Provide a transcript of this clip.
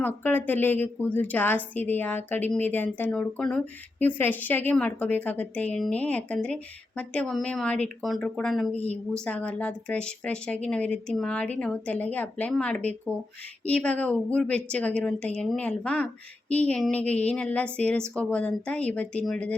ಮಕ್ಕಳ ತಲೆಗೆ ಕೂದಲು ಜಾಸ್ತಿ ಇದೆಯಾ ಕಡಿಮೆ ಇದೆ ಅಂತ ನೋಡಿಕೊಂಡು ನೀವು ಫ್ರೆಶ್ಶಾಗಿ ಮಾಡ್ಕೋಬೇಕಾಗತ್ತೆ ಎಣ್ಣೆ. ಯಾಕಂದರೆ ಮತ್ತೆ ಒಮ್ಮೆ ಮಾಡಿ ಇಟ್ಕೊಂಡ್ರೂ ಕೂಡ ನಮಗೆ ಯೂಸ್ ಆಗೋಲ್ಲ. ಅದು ಫ್ರೆಶ್ಶಾಗಿ ನಾವು ಈ ರೀತಿ ಮಾಡಿ ನಾವು ತಲೆಗೆ ಅಪ್ಲೈ ಮಾಡಬೇಕು. ಇವಾಗ ಉಗುರು ಬೆಚ್ಚಗಾಗಿರುವಂಥ ಎಣ್ಣೆ ಅಲ್ವಾ, ಈ ಎಣ್ಣೆಗೆ ಏನೆಲ್ಲ ಸೇರಿಸ್ಕೋಬೋದಂತ ಇವತ್ತಿನ ವಿಡಿಯೋದಲ್ಲಿ.